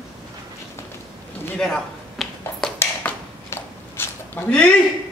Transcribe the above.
तुम इधर आओ। भाभी।